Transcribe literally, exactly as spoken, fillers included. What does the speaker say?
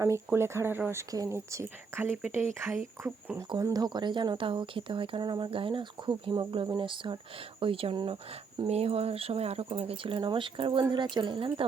আমি কুলেখাড়ার রস খেয়ে নিচ্ছি, খালি পেটেই খাই, খুব গন্ধ করে জানো, তাও খেতে হয়, কারণ আমার গায়ে না খুব হিমোগ্লোবিনের শর্ট, ওই জন্য। মেয়ে হওয়ার সময় আরও কমে গেছিলো। নমস্কার বন্ধুরা, চলে এলাম তো।